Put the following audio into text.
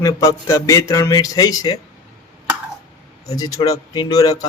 ને પાકતા 2-3 મિનિટ થઈ છે. હજી થોડાક ટિંડોરા.